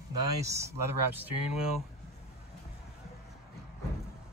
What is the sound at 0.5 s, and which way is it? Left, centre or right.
Speech, centre.